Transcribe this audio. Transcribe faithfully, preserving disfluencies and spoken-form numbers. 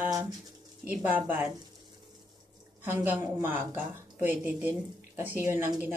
Ibabad hanggang umaga. Pwede din. Kasi yun ang ginagawa.